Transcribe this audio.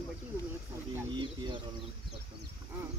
బట్టి you make some. అది EPR.